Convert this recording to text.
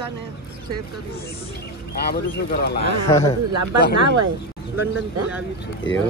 Share કરી. આ બધું શું કરવા લાયા? લાંબા ના હોય. લંડન થી આવ્યું છું. એવું.